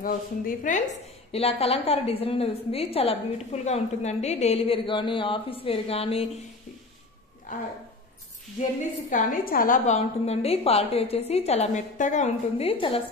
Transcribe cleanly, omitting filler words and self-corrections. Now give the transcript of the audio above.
వస్తుంది ఫ్రెండ్స్. ఇలా కలంకార డిజైన్ అనేది వస్తుంది. చాలా బ్యూటిఫుల్గా ఉంటుందండి. డైలీ వేర్ కానీ ఆఫీస్ వేర్ కానీ జర్నీస్ కానీ చాలా బాగుంటుందండి. క్వాలిటీ వచ్చేసి చాలా మెత్తగా ఉంటుంది, చాలా.